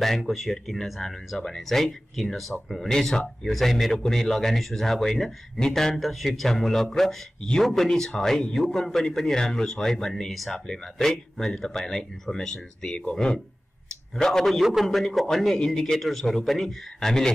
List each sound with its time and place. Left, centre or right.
0.2 s speech: centre
2.9 s speech: centre
14.4 s speech: centre
15.0 s speech: centre